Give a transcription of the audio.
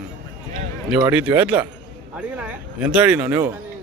నువ్వు అడిగితే ఎట్లా? ఎంత అడిగినావు నువ్వు?